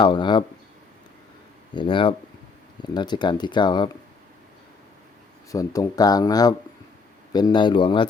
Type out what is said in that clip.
9 นะครับ เห็นไหมครับ เห็นรัชกาลที่ 9 ครับ ส่วนตรงกลางนะครับ เป็นในหลวงรัช